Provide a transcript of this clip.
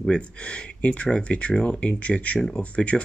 With intravitreal injection of VEGF.